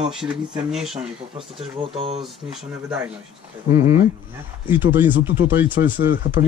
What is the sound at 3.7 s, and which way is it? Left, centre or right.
Speech, centre.